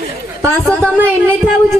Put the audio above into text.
પાછો તમે એને થવું.